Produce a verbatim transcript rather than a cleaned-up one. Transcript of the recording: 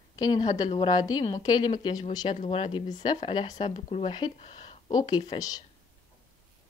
كاينين هاد الورادي، كاين اللي ما كيعجبوش هاد الورادي بزاف، على حساب كل واحد وكيفاش.